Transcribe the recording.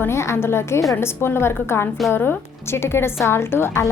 అందులోకి 2 స్పూన్ల వరకు కార్న్ఫ్లోరు, చిటికెడు సాల్ట్,